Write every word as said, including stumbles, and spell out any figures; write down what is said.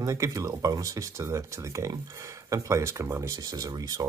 And they give you little bonuses to the to the game, and players can manage this as a resource.